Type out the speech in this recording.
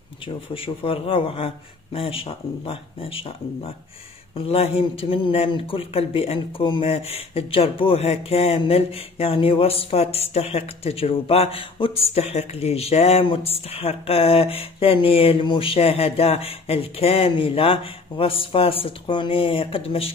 شوفوا شوفوا الروعة، ما شاء الله ما شاء الله. والله نتمنى من كل قلبي أنكم تجربوها كامل، يعني وصفة تستحق التجربة وتستحق les j'aime وتستحق ثاني المشاهدة الكاملة. وصفة صدقوني قد ما.